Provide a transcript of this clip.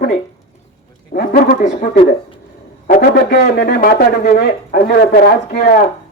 ಇಬ್ಬರಿಗೂ ಡಿಸ್ಪ್ಯೂಟ್ ಇದೆ. ಅದ್ರ ಬಗ್ಗೆ ನಿನ್ನೆ ಮಾತಾಡಿದ್ದೀವಿ. ಅಲ್ಲಿ ಒಬ್ಬ ರಾಜಕೀಯ.